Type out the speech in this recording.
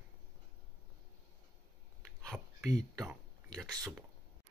ハッピーターン焼きそば。